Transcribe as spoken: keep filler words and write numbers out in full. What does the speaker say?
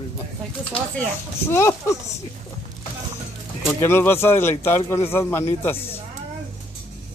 Soy tu socia. ¿Con qué nos vas a deleitar con esas manitas?